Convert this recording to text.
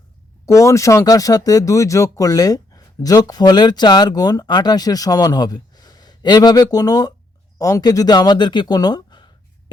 কোন সংখ্যার সাথে 2 যোগ করলে যোগফলের 4 গুণ 28-এর সমান হবে? এইভাবে কোনো অঙ্কে যদি আমাদেরকে কোনো